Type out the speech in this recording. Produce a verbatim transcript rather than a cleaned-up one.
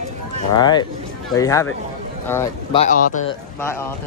All right, there you have it. All right, bye, Arthur. Bye, Arthur.